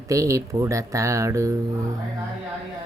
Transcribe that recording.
పుడతాడు.